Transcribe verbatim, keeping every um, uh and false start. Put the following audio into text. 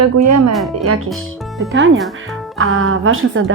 Reagujemy jakieś pytania, a Waszym zadaniem